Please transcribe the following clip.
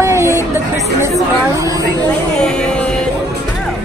The Christmas party.